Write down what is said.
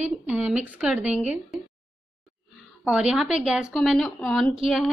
Mix कर देंगे। और यहाँ पे गैस को मैंने ऑन किया है।